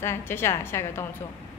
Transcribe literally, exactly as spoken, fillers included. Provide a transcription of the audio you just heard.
再接下来下一个动作。